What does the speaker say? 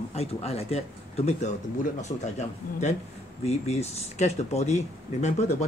Eye to eye like that to make the mullet not so tajam. Then we sketch the body. Remember the one.